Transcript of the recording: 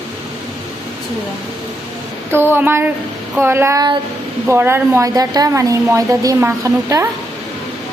তো আমার কলা বড়ার ময়দাটা, মানে ময়দা দিয়ে মাখানোটা।